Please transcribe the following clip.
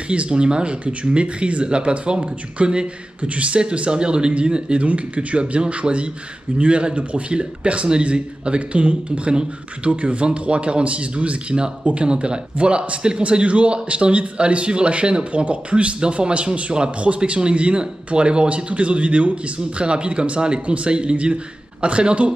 Ton image, que tu maîtrises la plateforme, que tu connais, que tu sais te servir de LinkedIn et donc que tu as bien choisi une URL de profil personnalisée avec ton nom, ton prénom, plutôt que 23 46 12 qui n'a aucun intérêt. Voilà, c'était le conseil du jour. Je t'invite à aller suivre la chaîne pour encore plus d'informations sur la prospection LinkedIn, pour aller voir aussi toutes les autres vidéos qui sont très rapides comme ça, les conseils LinkedIn. À très bientôt.